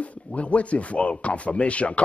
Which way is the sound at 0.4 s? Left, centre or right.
Left.